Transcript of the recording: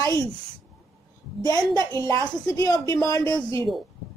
Then the elasticity of demand is zero.